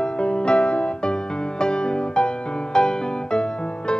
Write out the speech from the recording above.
(no speech)